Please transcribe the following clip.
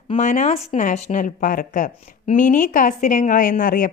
Manas national park. Mini Kaziranga.